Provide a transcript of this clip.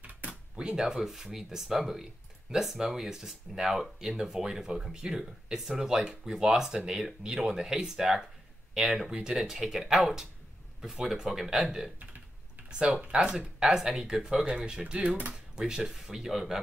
We never freed this memory. This memory is just now in the void of our computer. It's sort of like we lost a needle in the haystack and we didn't take it out before the program ended. So as any good programmer should do, we should free our memory.